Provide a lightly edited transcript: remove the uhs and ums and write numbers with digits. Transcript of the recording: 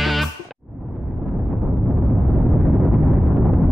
(no speech)